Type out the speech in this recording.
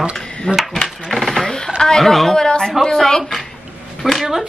Lip gloss, right? I don't know what else I'm doing. So. Where's your lipstick?